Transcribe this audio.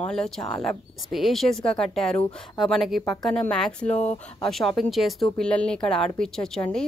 Mall చాలా స్పేషియస్గా కట్టారు. మనకి పక్కన మ్యాక్స్లో షాపింగ్ చేస్తూ పిల్లల్ని ఇక్కడ ఆడిపించవచ్చండి.